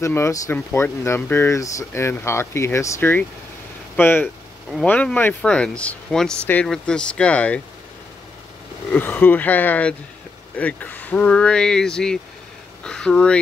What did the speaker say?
The most important numbers in hockey history, but one of my friends once stayed with this guy who had a crazy, crazy